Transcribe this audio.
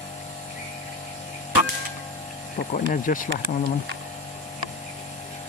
Pokoknya jos lah teman-teman.